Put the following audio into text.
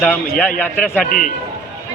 धाम या यात्रेसाठी.